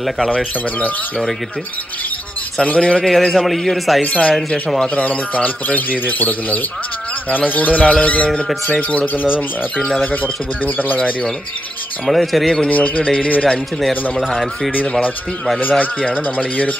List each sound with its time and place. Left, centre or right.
0.7 s speech: left
2.6 s speech: left
3.0 s a man's voice: centre
4.0 s speech: left
12.1 s a man's voice: centre
12.6 s speech: left
14.1 s speech: centre
16.1 s speech: left